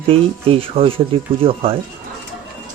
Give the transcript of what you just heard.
এই সরস্বতী পুজো হয়।